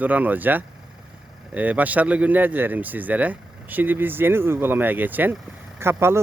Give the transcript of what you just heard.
Duran Hoca. Başarılı günler dilerim sizlere. Şimdi biz yeni uygulamaya geçen kapalı